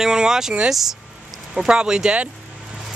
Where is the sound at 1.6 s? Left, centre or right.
Centre.